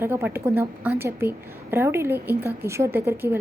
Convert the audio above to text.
త్వరగా పట్టుకుందాం అని చెప్పి రౌడీలు ఇంకా కిషోర్ దగ్గరికి.